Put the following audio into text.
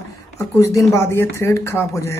और कुछ दिन बाद ये थ्रेड खराब हो जाएगा।